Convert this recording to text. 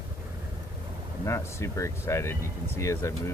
I'm not super excited. You can see as I move